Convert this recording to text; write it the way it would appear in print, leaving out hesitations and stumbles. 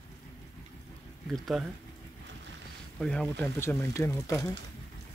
गिरता है और यहाँ वो टेम्परेचर मेंटेन होता है।